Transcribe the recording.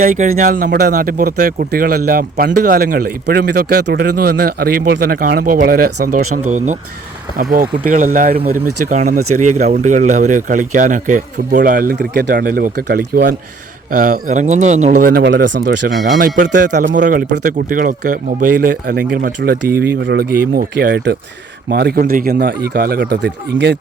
ആയി കഴിഞ്ഞാൽ നമ്മുടെ നാട്ടിൻപുറത്തെ കുട്ടികളെല്ലാം പണ്ട് കാലങ്ങളിൽ ഇപ്പോഴും ഇതൊക്കെ തുടരുന്നു എന്ന് അറിയുമ്പോൾ തന്നെ കാണുമ്പോൾ വളരെ സന്തോഷം തോന്നുന്നു. അപ്പോൾ കുട്ടികളെല്ലാവരും ഒരുമിച്ച് കാണുന്ന ചെറിയ ഗ്രൗണ്ടുകളിൽ അവർ കളിക്കാനൊക്കെ ഫുട്ബോളായാലും ക്രിക്കറ്റാണെങ്കിലും ഒക്കെ കളിക്കുവാൻ ഇറങ്ങുന്നു എന്നുള്ളത് തന്നെ വളരെ സന്തോഷകരമാണ്. കാരണം ഇപ്പോഴത്തെ തലമുറകൾ, ഇപ്പോഴത്തെ കുട്ടികളൊക്കെ മൊബൈൽ അല്ലെങ്കിൽ മറ്റുള്ള TV, മറ്റുള്ള ഗെയിമും ഒക്കെ ആയിട്ട് മാറിക്കൊണ്ടിരിക്കുന്ന ഈ കാലഘട്ടത്തിൽ ഇങ്ങനെ.